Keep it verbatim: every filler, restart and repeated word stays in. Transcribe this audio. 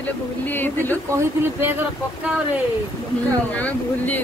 ଭୁଲି ଯାଇଥିଲୁ। କହିଥିଲି ବ୍ୟାଗର ପକାଅରେ। ଆମେ ଭୁଲି।